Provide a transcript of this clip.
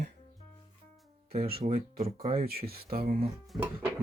Теж ледь торкаючись, ставимо.